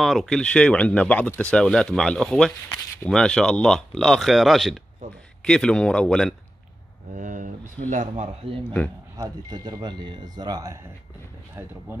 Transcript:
وكل شيء، وعندنا بعض التساؤلات مع الأخوة، وما شاء الله. الأخ راشد، تفضل. كيف الأمور أولا؟ بسم الله الرحمن الرحيم. هذه تجربة للزراعة الهيدروبونيك.